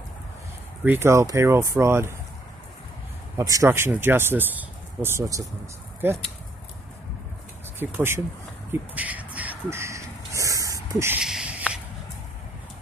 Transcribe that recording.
RICO, payroll fraud, obstruction of justice, those sorts of things. Okay? Just keep pushing. Keep push, push, push, push.